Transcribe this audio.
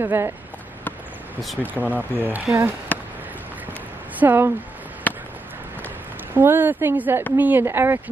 Of it. This week coming up, yeah. Yeah. So, one of the things that me and Eric